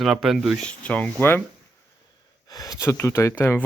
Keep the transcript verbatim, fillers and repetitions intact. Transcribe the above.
Napędu ściągłem. Co tutaj? Ten.